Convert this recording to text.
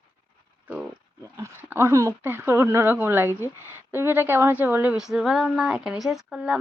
তো আমার মুখটা এখন অন্যরকম লাগছে। তো ভিডিওটা কেমন হয়েছে বললে বেশি দূর ভালো না, এখানে শেষ করলাম।